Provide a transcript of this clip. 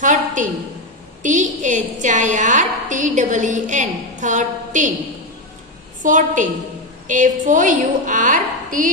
13, THIRTEEN, 13. 14, FOURTEEN.